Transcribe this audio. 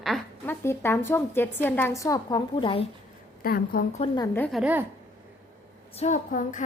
อ่ะ มาติดตามชมเจ็ดเซียนดังชอบของผู้ใด ตามของคนนั้นเด้อค่ะเด้อ ชอบของใคร